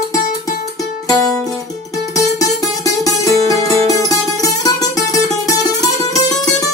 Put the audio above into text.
(no speech)